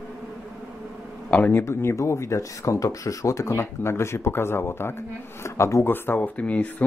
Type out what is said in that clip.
Ale nie było widać, skąd to przyszło, tylko nagle się pokazało, tak? Mhm. A długo stało w tym miejscu?